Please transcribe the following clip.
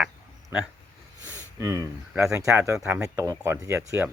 นะ เราสร้างชาติต้องทำให้ตรงก่อนที่จะเชื่อม